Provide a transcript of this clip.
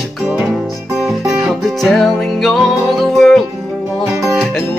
A cause, and humbly telling all the world we're one and.